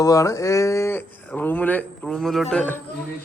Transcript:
പോവാണ്. റൂമിലോട്ട്.